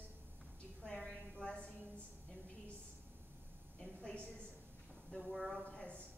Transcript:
Declaring blessings and peace in places the world has.